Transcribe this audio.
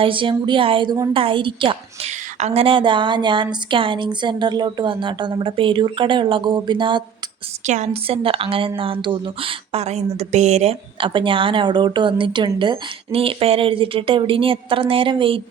ആഴ്ചയും കൂടി ആയതുകൊണ്ടായിരിക്കാം. അങ്ങനെ അതാ ഞാൻ സ്കാനിങ് സെൻറ്ററിലോട്ട് വന്നു കേട്ടോ. നമ്മുടെ പേരൂർക്കടയുള്ള ഗോപിനാഥ് സ്കാൻ സെൻറ്റർ അങ്ങനെ എന്നാന്ന് തോന്നുന്നു പറയുന്നത് പേര്. അപ്പം ഞാൻ അവിടോട്ട് വന്നിട്ടുണ്ട്. ഇനി പേരെഴുതിയിട്ടിട്ട് ഇവിടെ ഇനി എത്ര നേരം വെയിറ്റ്.